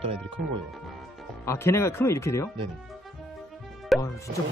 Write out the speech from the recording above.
애들이 큰 거예요. 아, 걔네가 크면 이렇게 돼요? 네네. 와, 진짜.